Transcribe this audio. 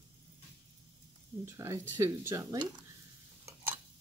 And try to gently.